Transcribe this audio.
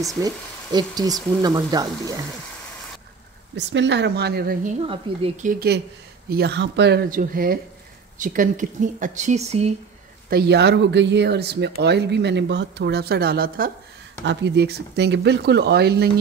इसमें 1 टीस्पून नमक डाल दिया है। बिस्मिल्लाहिर्रहमानिर्रहीम। आप ये देखिए कि यहाँ पर जो है चिकन कितनी अच्छी सी तैयार हो गई है और इसमें ऑयल भी मैंने बहुत थोड़ा सा डाला था। आप ये देख सकते हैं कि बिल्कुल ऑयल नहीं।